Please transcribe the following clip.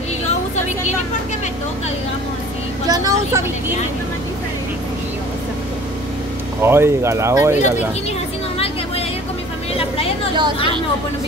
Y yo uso bikini porque me toca, digamos así. Yo no uso bikini. Óigala, óigala. Los bikinis así normal que voy a ir con mi familia a la playa, no. Yo sí. Me voy a poner un